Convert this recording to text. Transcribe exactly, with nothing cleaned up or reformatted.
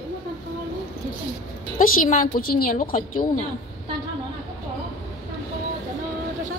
Tất nhiên mà của chị nhà lúc họ chú nè.